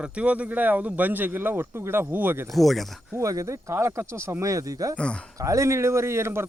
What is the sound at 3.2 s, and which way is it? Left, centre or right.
Speech, right.